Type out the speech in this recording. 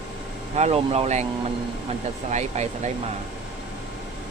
ถ้าลมเราแรงมันจะสไลด์ไปสไลด์มา